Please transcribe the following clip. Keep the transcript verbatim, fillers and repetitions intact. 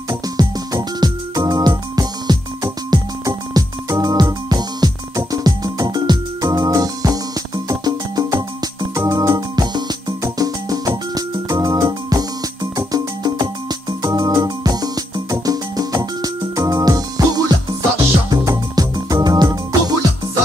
(no speech)